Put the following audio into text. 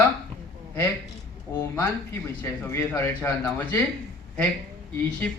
105만 PVC에서 위에서 아래를 제한 나머지 120.